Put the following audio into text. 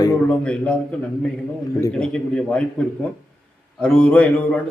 உள்ளவங்க எல்லாருக்கும் நன்மைகளும் வந்து கிடைக்கக்கூடிய வாய்ப்பு இருக்கும். 60 ரூபா 70 ரூபான்னு.